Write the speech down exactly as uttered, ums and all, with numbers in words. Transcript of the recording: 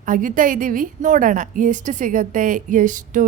ಅಗಿತಾ ಇದ್ದೀವಿ, ನೋಡೋಣ ಎಷ್ಟು ಸಿಗತ್ತೆ, ಎಷ್ಟು.